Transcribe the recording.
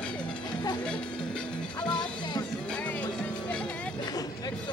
I lost it. All right, skip ahead. Next.